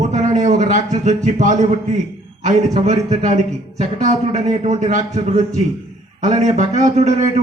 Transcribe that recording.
పూతననే ఒక రాక్షసు వచ్చి పాలిబట్టి ఆయన సంహరించటానికి, శకటాసురుడు అనేటువంటి రాక్షసుడు వచ్చి, అలానే బకాసురుడు అనేటువంటి